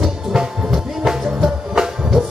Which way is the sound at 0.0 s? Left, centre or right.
Centre.